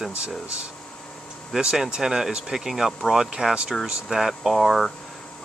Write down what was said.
This antenna is picking up broadcasters that are